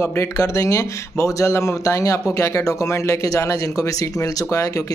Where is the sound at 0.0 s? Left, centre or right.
Left.